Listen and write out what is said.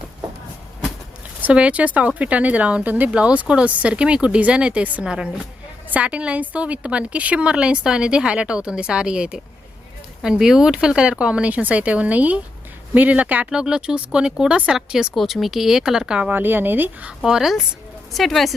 So where చేస్తే outfit అనేది ఇలా ఉంటుంది. బ్లౌజ్ కూడా వచ్చేసరికి మీకు డిజైన్ అయితే ఇస్తున్నారండి. సాటిన్ లైన్స్తో విత్ మనకి షిమ్మర్ లైన్స్తో అనేది హైలైట్ అవుతుంది శారీ అయితే. And beautiful colour combinations అయితే ఉన్నాయి. మీరు ఇలా క్యాటలాగ్లో చూసుకొని కూడా సెలెక్ట్ చేసుకోవచ్చు మీకు ఏ కలర్ కావాలి అనేది, or else set wise.